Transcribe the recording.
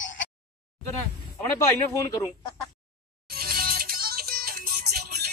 अपने भाई ने फोन करूं।